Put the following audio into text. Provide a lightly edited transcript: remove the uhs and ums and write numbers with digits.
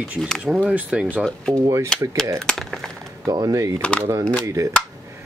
It's one of those things I always forget that I need when I don't need it.